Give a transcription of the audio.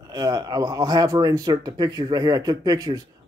I'll have her insert the pictures right here. I took pictures.